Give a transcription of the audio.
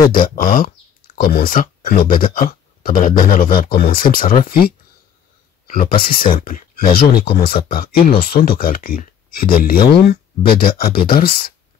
بدأ، commença أنه بدأ. طبعا عندنا هنا le verbe commencer مصرف في le passé simple. La journée commença par une leçon de calcul. إذا اليوم بدأ بدرس.